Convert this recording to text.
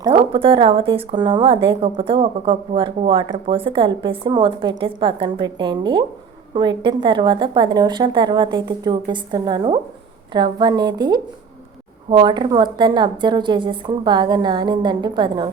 కప్పుతో రవ్వ తీసుకున్నాము, అదే కప్పుతో ఒక కప్పు వరకు వాటర్ పోసి కలిపేసి మూత పెట్టేసి పక్కన పెట్టేయండి. పెట్టిన తర్వాత 10 నిమిషాల తర్వాత అయితే చూపిస్తున్నాను. రవ్వ అనేది వాటర్ మొత్తాన్ని అబ్జర్వ్ చేసేసుకుని బాగా నానిందండి 10 నిమిషాలు.